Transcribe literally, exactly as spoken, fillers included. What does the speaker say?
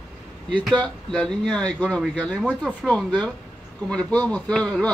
Y esta la línea económica. Les muestro Flounder como le puedo mostrar al